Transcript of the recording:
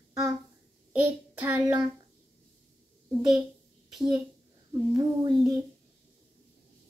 En étalant des pieds boulets.